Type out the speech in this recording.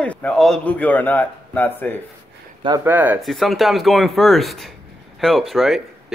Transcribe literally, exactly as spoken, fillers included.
Now all the bluegill are not, not safe. Not bad. See, sometimes going first helps, right?